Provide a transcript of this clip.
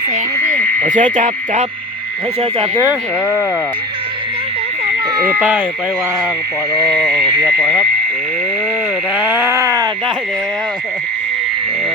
แสงสิ เอาเชียร์จับจับให้เชียร์จับดิเออ เออไปวางปล่อยลงเฮียปล่อยครับ เออได้แล้ว